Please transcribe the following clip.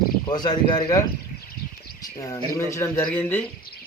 కోశాధికారిగా నియమించడం జరిగింది.